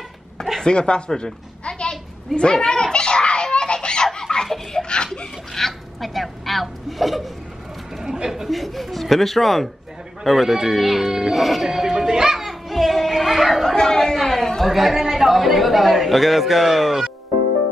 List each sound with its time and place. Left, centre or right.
0.7 s a sound: left
4.8 s laughter: left
5.5 s a sound: centre
8.0 s a sound: right
8.5 s a man's voice: centre
10.2 s a man's voice: centre
11.6 s speech: centre
11.9 s music: right
12.4 s music: centre
13.7 s speech: left
14.1 s speech: centre
14.6 s a man's voice: centre